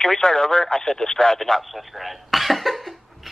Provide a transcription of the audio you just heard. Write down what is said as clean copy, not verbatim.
Can we start over? I said describe and not subscribe.